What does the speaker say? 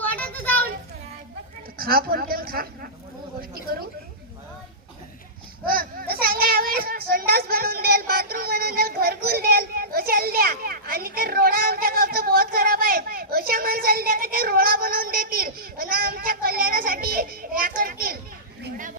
वाटत जाऊन. खा पटकन खा, मग गोष्टी करू. तर सांगा, यावेळेस संडास बनवून देल, बाथरूम बनवून देल, घरकुल देल अशाला द्या. आणि ते रोडा आमच्या गावचं बहुत खराब आहेत, अशा माणसाला द्या का ते रोडा बनवून देतील आणि आमच्या कल्याणासाठी या करतील.